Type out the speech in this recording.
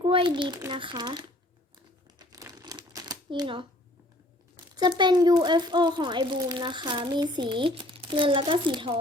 กล้วยดิบนะคะ นี่เนาะ จะเป็น UFO ของไอบูมนะคะ มีสีเงินแล้วก็สีทอง